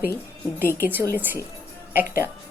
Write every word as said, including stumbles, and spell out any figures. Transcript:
ডেকে চলেছে একটা।